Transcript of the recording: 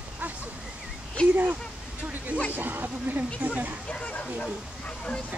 Get up. Get up.